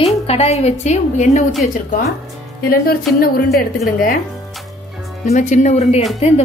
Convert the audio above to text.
கடாய் வச்சு எண்ணெய் ஊற்றி வச்சுருக்கோம். இதுலேருந்து ஒரு சின்ன உருண்டை எடுத்துக்கிடுங்க. இந்த மாதிரி சின்ன உருண்டை எடுத்து இந்த